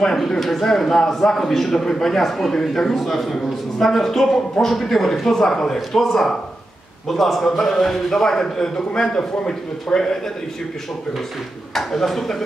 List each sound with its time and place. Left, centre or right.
0.1 s a man's voice: centre
11.7 s a man's voice: centre